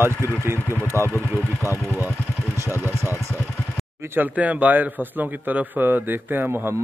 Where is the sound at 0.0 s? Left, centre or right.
Right.